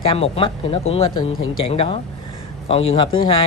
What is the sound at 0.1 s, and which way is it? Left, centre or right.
Speech, centre.